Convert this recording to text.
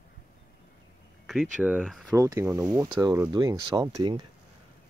Creature floating on the water or doing something.